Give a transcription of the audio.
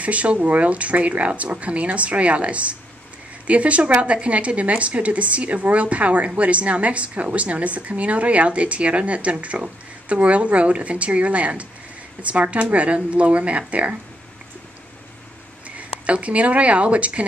Official royal trade routes, or Caminos Reales. The official route that connected New Mexico to the seat of royal power in what is now Mexico was known as the Camino Real de Tierra Adentro, the Royal Road of Interior Land. It's marked on red on the lower map there. El Camino Real, which